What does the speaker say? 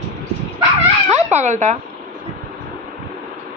হ্যাঁ, পাগলটা।